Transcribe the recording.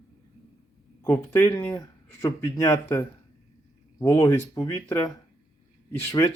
коптильні, щоб підняти вологість повітря і швидше.